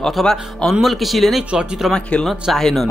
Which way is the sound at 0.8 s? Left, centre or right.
Centre.